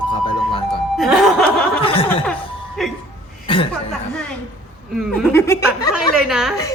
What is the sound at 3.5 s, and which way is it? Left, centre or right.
Speech, centre.